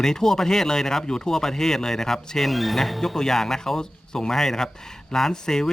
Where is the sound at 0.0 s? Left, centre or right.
Centre.